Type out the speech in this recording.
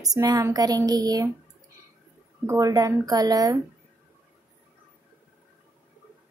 इसमें हम करेंगे ये गोल्डन कलर।